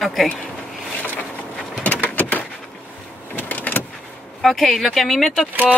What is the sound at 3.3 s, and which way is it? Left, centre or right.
Vehicle, left.